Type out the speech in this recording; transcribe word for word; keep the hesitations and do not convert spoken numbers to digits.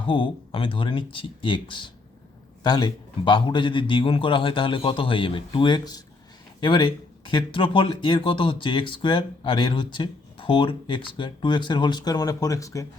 বাহু আমি ধরে নিচ্ছি এক্স, তাহলে বাহুটা যদি দ্বিগুণ করা হয় তাহলে কত হয়ে যাবে? Two x. এবারে ক্ষেত্রফল এর কত হচ্ছে? এক্স স্কোয়ার, আর এর হচ্ছে four x square. Two এক্সের হোল স্কোয়ার মানে four x square.